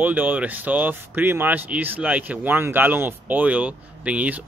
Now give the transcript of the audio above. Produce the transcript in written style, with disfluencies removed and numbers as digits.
All the other stuff pretty much is like 1 gallon of oil, then it's